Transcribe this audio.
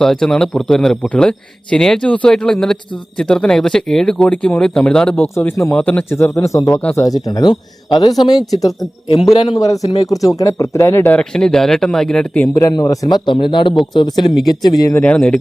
സാധിച്ചെന്നാണ് പുറത്തുവരുന്ന റിപ്പോർട്ടുകൾ. ശനിയാഴ്ച ദിവസമായിട്ടുള്ള ഇന്നലെ ചിത്രത്തിന് ഏകദേശം 7 കോടിക്ക് മുകളിൽ തമിഴ്നാട് ബോക്സ് ഓഫീസിൽ നിന്ന് മാത്രം ചിത്രത്തിന് സ്വന്തമാക്കാൻ സാധിച്ചിട്ടുണ്ടായിരുന്നു. അതേസമയം എമ്പുരാൻ എന്ന് പറയുന്ന സിനിമയെക്കുറിച്ച് നോക്കുകയാണെങ്കിൽ പൃഥ്വിരാജ് ഡയറക്ഷനിൽ ലാലേട്ടൻ നായകനായിട്ട് എമ്പുരാൻ എന്ന് പറയുന്ന സിനിമ തമിഴ്നാട് ബോക്സ് ഓഫീസിൽ മികച്ച വിജയം തന്നെയാണ്.